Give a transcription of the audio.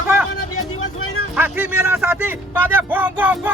બે દિવસ હોય ને. હાથી મેરા સાથી પાદે ભો ભો ભો.